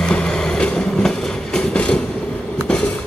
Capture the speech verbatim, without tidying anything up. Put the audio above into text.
(no speech)